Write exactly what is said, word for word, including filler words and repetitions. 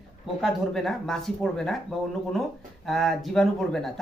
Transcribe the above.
পোকা ধরবে না, মাছি পড়বে না বা অন্য কোনো জীবাণু পড়বে না।